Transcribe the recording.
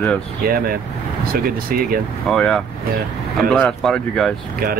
It is. Yeah, man. So good to see you again. Oh, yeah. Yeah. I'm glad I spotted you guys. God.